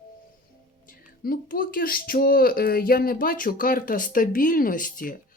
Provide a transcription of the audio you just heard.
Ну, поки що я не бачу карта стабільності.